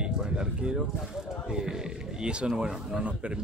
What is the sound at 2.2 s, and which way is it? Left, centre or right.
Speech, right.